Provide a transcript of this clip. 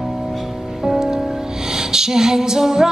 She hangs around.